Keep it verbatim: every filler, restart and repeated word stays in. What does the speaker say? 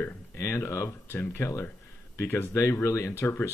And of Tim Keller, because they really interpret.